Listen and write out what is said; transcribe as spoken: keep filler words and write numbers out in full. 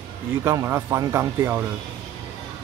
鱼缸把它翻缸掉了。